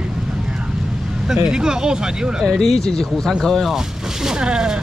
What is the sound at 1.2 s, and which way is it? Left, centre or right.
Speech, centre.